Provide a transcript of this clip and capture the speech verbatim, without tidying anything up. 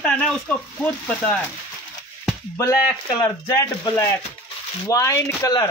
है ना उसको खुद पता है। Black colour, jet black, wine colour.